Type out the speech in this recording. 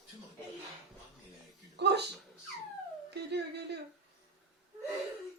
Koş. Geliyor geliyor.